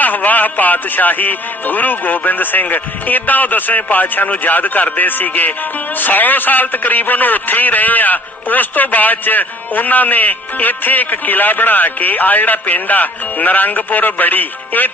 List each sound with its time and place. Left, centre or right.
0.0 s speech: left